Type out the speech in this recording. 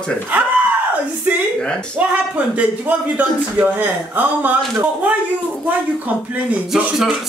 Ah, you see? Yes. What happened, Deji? What have you done to your hair? Oh my Lord. Why are you complaining? You should be.